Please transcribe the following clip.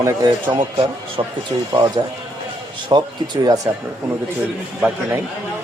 অনেক চমৎকার, সব কিছুই পাওয়া যায়, সব কিছুই আছে আপনার, কোনো কিছুই বাকি নাই।